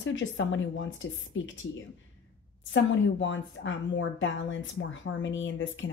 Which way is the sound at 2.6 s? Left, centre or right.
Left.